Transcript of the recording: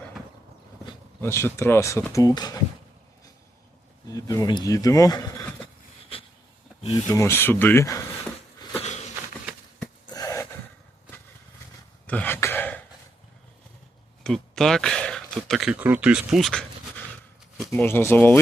Значить, траса тут. Їдемо, їдемо. Їдемо сюди. Так. Тут так. Тут такий крутий спуск. Тут можна завалити.